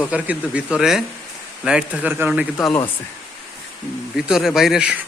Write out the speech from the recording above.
কিন্তু ভিতরে লাইট থাকার কারণে কিন্তু আলো আছে, ভিতরে বাইরে।